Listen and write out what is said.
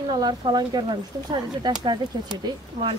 Minalar falan görməmişdim. Sadəcə dərslərdə keçirdik.